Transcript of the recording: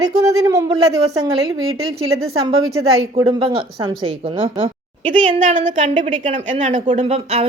മരിക്കുന്നതിന് മുമ്പുള്ള ദിവസങ്ങളിൽ വീട്ടിൽ ചിലത് സംഭവിച്ചതായി കുടുംബങ്ങൾ സംശയിക്കുന്നു. ഇത് എന്താണെന്ന് കണ്ടുപിടിക്കണം എന്നാണ് കുടുംബം.